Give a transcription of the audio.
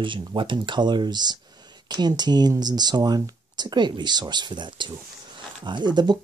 and weapon colors, canteens, and so on. It's a great resource for that too. The book